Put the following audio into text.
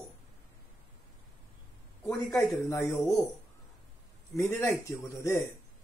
ここに書いてある内容を見れないっていうことで。